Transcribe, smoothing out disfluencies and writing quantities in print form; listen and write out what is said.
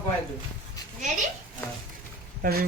Ready?